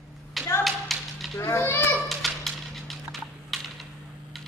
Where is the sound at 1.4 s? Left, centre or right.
Left.